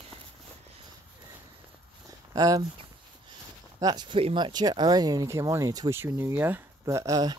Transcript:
That's pretty much it. I only came on here to wish you a new year, but